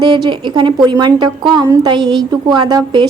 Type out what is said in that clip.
এখানে পরিমাণটা কম, তাই এইটুকু আদা পেস্ট।